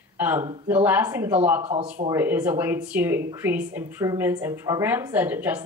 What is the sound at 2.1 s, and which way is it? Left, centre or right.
Speech, centre.